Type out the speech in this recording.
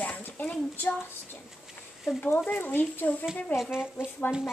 Ground in exhaustion. The boulder leaped over the river with one.